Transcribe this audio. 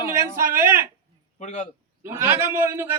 నువ్వేం స్వామి? ఇప్పుడు కాదు. నువ్వు నాగమ్మ నువ్వు.